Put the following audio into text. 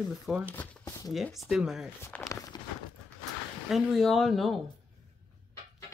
Before. Yeah, still married. And we all know.